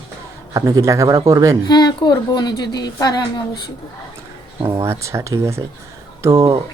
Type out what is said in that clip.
আপনি কি লেখাপড়া করবেন? হ্যাঁ করবো, উনি যদি পারে আমি অবশ্যই করব। ও আচ্ছা, ঠিক আছে। তো।